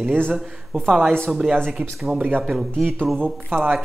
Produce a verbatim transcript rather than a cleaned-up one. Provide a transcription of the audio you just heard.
Beleza? Vou falar aí sobre as equipes que vão brigar pelo título, vou falar.